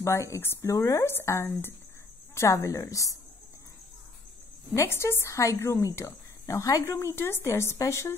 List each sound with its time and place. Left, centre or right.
0.0 s speech: left
0.7 s speech: left
4.7 s speech: left